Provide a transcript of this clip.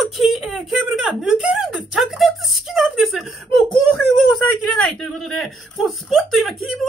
ケーブルが抜けるんです。着脱式なんです。もう興奮を抑えきれないということで、こうスポッと今キーボー